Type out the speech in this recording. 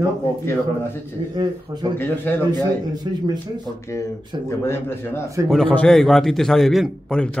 Tampoco quiero que me las eches. José, porque yo sé lo que hay. En 6 meses. Porque te puede impresionar. Bueno, José, igual a ti te sale bien por el